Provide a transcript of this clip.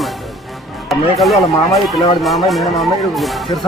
మేకలు వాళ్ళ మామయ్య, పిల్లవాడి మామయ్య, మేనమామయ్య.